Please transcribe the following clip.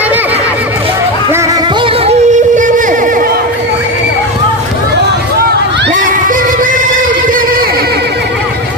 Last 40 seconds. Last 7 seconds.